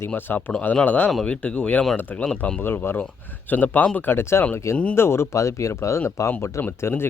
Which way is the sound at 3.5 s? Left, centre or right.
Left.